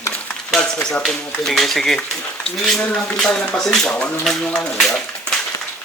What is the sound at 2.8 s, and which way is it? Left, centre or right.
Speech, centre.